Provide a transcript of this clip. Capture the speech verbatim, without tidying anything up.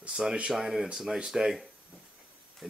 The sun is shining, it's a nice day. And